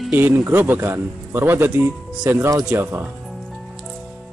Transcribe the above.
In Grobogan, Purwodadi, Central Java.